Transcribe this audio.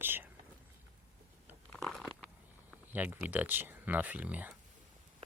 Jak widać na filmie.